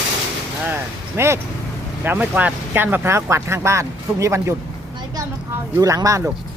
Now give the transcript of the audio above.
เออเมฆเราไม่กวาดก้านมะพร้าวกวาดข้างบ้านพรุ่งนี้วันหยุด ไหนกันมะพร้าว อยู่หลังบ้านลูก